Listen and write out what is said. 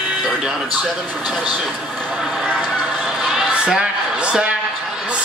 Third down and 7 for Tennessee. Sack, sack.